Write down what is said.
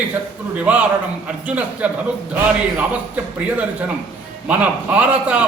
శత్రు నివారణం అర్జునస్య ధనుర్ధారి రామస్య ప్రియదర్శనం. మన భారత.